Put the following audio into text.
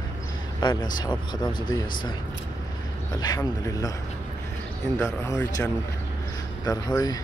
اهل اصحاب قدم زده هستند. الحمدلله. این درهای.